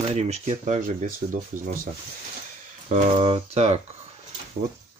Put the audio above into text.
На ремешке также без следов износа. Так, вот.